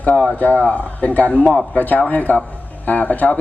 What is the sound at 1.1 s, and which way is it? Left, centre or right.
A man's voice, left.